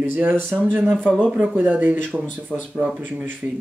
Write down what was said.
E a Samjhana falou para eu cuidar deles como se fossem próprios meus filhos.